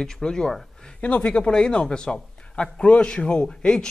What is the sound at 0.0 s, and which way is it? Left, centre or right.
Speech, centre.